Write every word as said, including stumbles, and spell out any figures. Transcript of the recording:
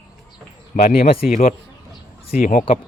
บัดนี้มาสี่รถ สี่หกกับ